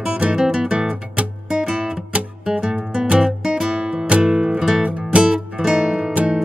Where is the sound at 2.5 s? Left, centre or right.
Right.